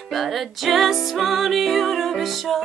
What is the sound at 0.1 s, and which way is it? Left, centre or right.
Music, centre.